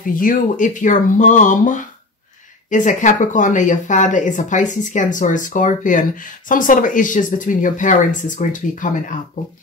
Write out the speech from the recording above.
If your mom is a Capricorn or your father is a Pisces, Cancer, or a Scorpion, some sort of issues between your parents is going to be coming up.